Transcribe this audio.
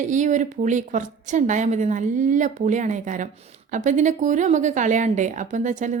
ഈ ഒരു പുളി കുറച്ചുണ്ടായാൽ മതി, നല്ല പുളിയാണ് ഈ കാരം. അപ്പോൾ ഇതിന്റെ കുരു നമുക്ക് കളയാണ്ട്. അപ്പോൾ എന്താ വെച്ചാൽ